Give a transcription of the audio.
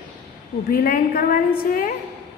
ઊભી લાઈન કરવાની છે.